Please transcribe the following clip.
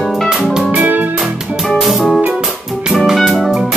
(no speech)